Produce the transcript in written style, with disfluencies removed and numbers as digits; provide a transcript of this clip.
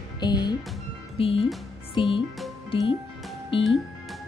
A, B, C, D, E.